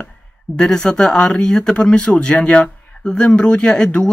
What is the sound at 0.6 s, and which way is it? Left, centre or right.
Speech, centre.